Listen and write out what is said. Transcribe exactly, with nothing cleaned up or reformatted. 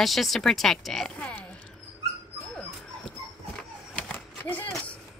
That's just to protect it. Okay. Ooh. This is.